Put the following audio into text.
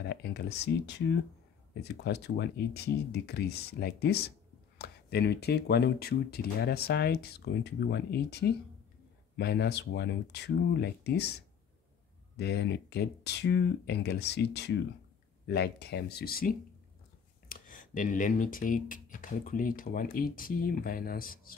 Angle C2 is equals to 180 degrees, like this. Then we take 102 to the other side, it's going to be 180 minus 102, like this. Then we get 2 angle C2, like terms, you see. Then let me take a calculator, 180 minus